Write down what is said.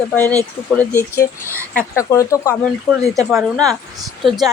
পারি না, একটু করে দেখে একটা করে তো কমেন্ট করে দিতে পারো না। তো।